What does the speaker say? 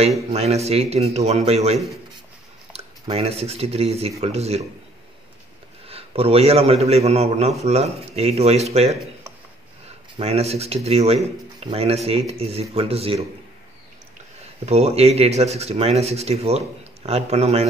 Y minus 8 into 1 by y minus 63 is equal to 0. இப்போ ஒரு ஒய்யால் multiply பண்ணோம் அப்படின்னா ஃபுல்லாக 8y square minus 63y minus 8 is equal to 0. இப்போது 8 8 are 60 minus 64 add பண்ணால் மைனஸ்.